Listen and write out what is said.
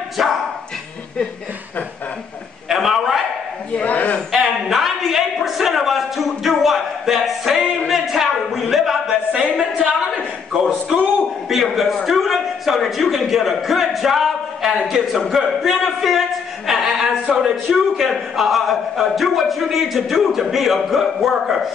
job. Am I right? Yes. And 98% of us to do what? That same mentality. We live out that same mentality. Go to school, be a good student so that you can get a good job and get some good benefits, and so that you can do what you need to do to be a good worker.